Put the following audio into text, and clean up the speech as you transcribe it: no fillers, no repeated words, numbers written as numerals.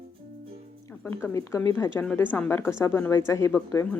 आपण कमीत कमी भाज्यांमध्ये सांबार कसा बनवायचा हे बघतोय, म्हणून.